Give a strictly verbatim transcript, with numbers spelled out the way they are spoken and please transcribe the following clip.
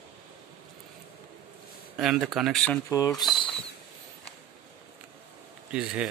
And the connection ports is here.